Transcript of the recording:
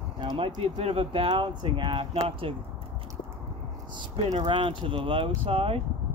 Now it might be a bit of a balancing act not to spin around to the low side.